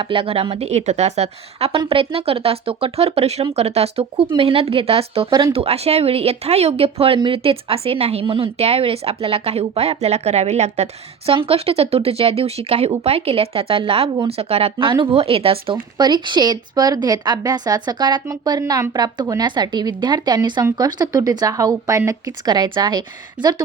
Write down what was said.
आपल्या घरामध्ये येतच असतात. आपण प्रयत्न करत असतो, कठोर परिश्रम करत असतो, खूप मेहनत घेत असतो, परंतु अशा वेळी यथायोग्य फळ मिळतेच असे नाही. म्हणून त्यावेळेस आपल्याला काही उपाय आपल्याला करावे लागतात. संकष्ट चतुर्थीच्या दिवशी काही उपाय केल्यास त्याचा लाभ होऊन सकारात्मक अनुभव येत असतो. परीक्षेत, स्पर्धेत, अभ्यासात सकारात्मक परिणाम प्राप्त होण्यासाठी विद्यार्थ्यांनी संकष्ट चतुर्थीचा हा उपाय नक्कीच करायचा आहे. जर